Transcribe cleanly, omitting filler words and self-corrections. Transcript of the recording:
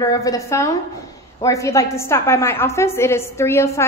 Over the phone, or if you'd like to stop by my office, it is 305